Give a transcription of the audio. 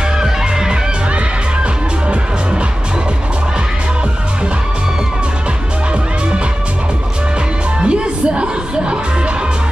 Yes, sir.